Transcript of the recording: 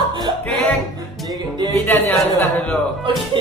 Okay, geng. Idan yang start dulu. Okey.